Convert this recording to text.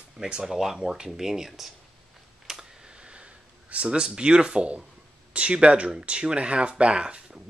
Makes life a lot more convenient. So this beautiful 2-bedroom, 2.5 bath,